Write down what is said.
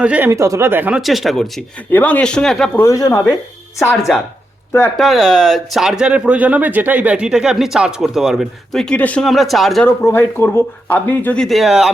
যায় আমি ততটা দেখানোর চেষ্টা করছি। এবং এর সঙ্গে একটা প্রয়োজন হবে চার্জার। তো একটা চার্জারের প্রয়োজন হবে, যেটা এই ব্যাটারিটাকে আপনি চার্জ করতে পারবেন। তো এই কিটের সঙ্গে আমরা চার্জারও প্রোভাইড করব। আপনি যদি